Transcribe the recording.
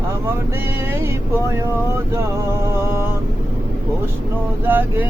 আমার নেই প্রয়োজন। প্রশ্ন জাগে।